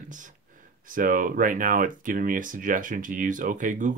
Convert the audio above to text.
So right now it's giving me a suggestion to use OkGoogle.